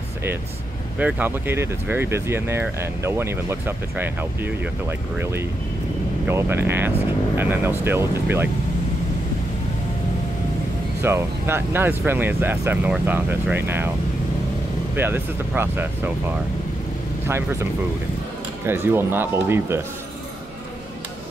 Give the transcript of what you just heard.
It's very complicated, it's very busy in there, and no one even looks up to try and help you. You have to like really go up and ask, and then they'll still just be like, so not as friendly as the SM North office right now. But yeah, this is the process so far. Time for some food. Guys, you will not believe this.